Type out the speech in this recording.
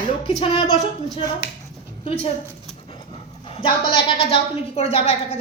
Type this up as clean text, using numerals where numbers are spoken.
লক্ষ্মী ছানায় বসো, তুমি ছেড়ে দাও, তুমি ছেড়ে দাও, যাও তাহলে একা একা যাও, তুমি কি করে যাবে একা একা?